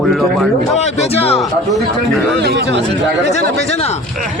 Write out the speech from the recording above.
মূল্যবান বক্তব্য আপনারা দেখুন। পেছনে।